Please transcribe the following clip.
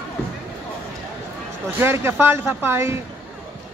Στο χέρι κεφάλι θα πάει.